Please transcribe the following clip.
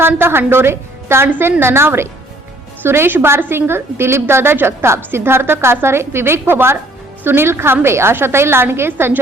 Handore, Tansen Nanaware, Suresh Barsing, दिलीपदादा Jagtap, Siddharth Kasare, विवेक पवार, सुनील खांबे, आशाताई लांडगे, संजय.